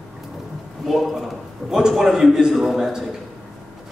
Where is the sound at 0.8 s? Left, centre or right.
Centre.